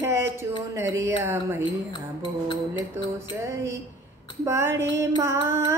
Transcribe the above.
है चुनरिया मैया बोल तो सही। बड़े माँ।